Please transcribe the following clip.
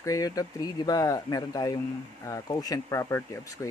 Square root of 3, di ba meron tayong quotient property of square